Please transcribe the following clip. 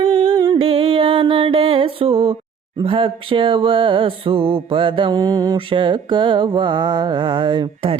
ಬಂಡಿಯ ನಡೆಸು ಭಕ್ಷ್ಯವ ಸೂಪದಂಶಕವ.